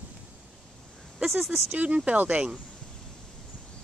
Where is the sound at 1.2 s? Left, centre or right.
Centre.